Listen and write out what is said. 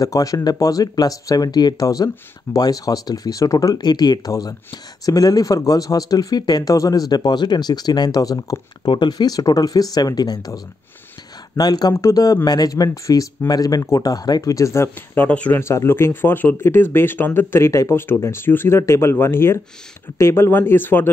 The caution deposit plus 78,000 boys hostel fee. So total 88,000. Similarly for girls hostel fee, 10,000 is deposit and 69,000 total fees. So total fees 79,000. Now I'll come to the management fees, management quota, right, which is the lot of students are looking for. So it is based on the three type of students. You see the table 1 here. So table 1 is for the